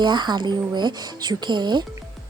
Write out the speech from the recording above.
ဟာလေးကိုပဲယူခဲ့တယ်။